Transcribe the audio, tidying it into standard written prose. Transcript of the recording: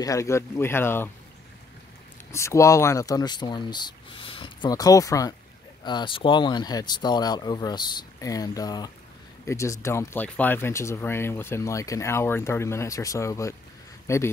We had a squall line of thunderstorms from a cold front. Squall line had stalled out over us, and it just dumped like 5 inches of rain within like an hour and 30 minutes or so, but maybe